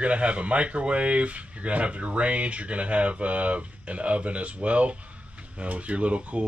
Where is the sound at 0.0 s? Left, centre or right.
Right.